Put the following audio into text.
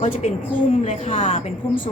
ก็จะเป็นพุ่มเลยค่ะ เป็นพุ่ม